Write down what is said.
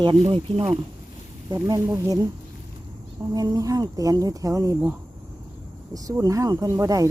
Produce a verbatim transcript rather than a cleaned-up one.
ตนด้วยพี่น้อง เกิดแม่นบ่เห็น บ่แม่นมีห้างแตนอยู่แถวนี้บ่ ไปสู้นห้างเพิ่นบ่ได้